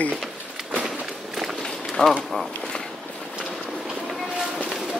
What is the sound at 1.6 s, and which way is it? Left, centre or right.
Run, centre.